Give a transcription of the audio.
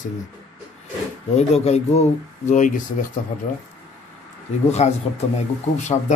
নি। তো ওই দেখউক্কা, এগু অই গেছে, দেখতা পাররা। এগু কাজ করতো না, এগু খুব সাবধান।